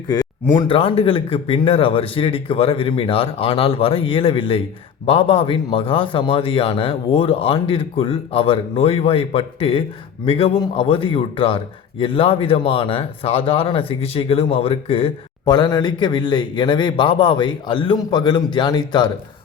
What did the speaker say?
3 ஆண்டுகளுக்கு பின்னர் அவர் ஷீரடிக்கு வர விரும்பினார். ஆனால் வர இயலவில்லை. பாபாவின் மகா சமாதியான ஓர் ஆண்டிற்குள் அவர் நோய்வாய்ப்பட்டு மிகவும் அவதியுற்றார். எல்லாவிதமான சாதாரண சிகிச்சைகளும் அவருக்கு பலனளிக்கவில்லை. எனவே பாபாவை அல்லும் பகலும் தியானித்தார்.